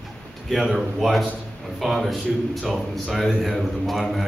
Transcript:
Together watched my father shoot himself in the side of the head with an automatic.